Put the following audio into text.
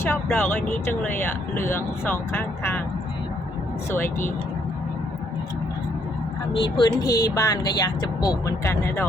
ชอบดอกอันนี้จังเลยอะเหลืองสองข้างทาง สวยดี ถ้ามีพื้นที่บ้านก็อยากจะปลูกเหมือนกันนะดอก